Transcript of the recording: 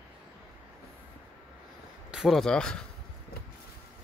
Tfuracaq.